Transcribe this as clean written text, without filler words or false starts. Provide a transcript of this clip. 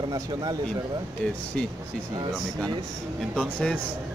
Internacionales, ¿verdad? Sí, iberoamericano. Entonces,